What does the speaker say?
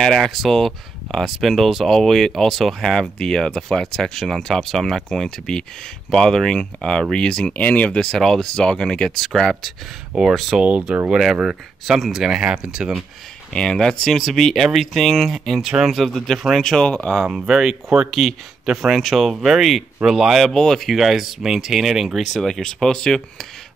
Axle spindles always also have the flat section on top, so I'm not going to be bothering reusing any of this at all. This is all going to get scrapped or sold or whatever. Something's going to happen to them. And that seems to be everything in terms of the differential. Very quirky differential, very reliable if you guys maintain it and grease it like you're supposed to.